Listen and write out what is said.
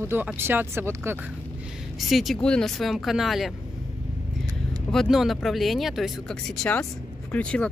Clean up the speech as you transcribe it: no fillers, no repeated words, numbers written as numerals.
Буду общаться вот как все эти годы на своем канале в одно направление, то есть вот как сейчас, включила.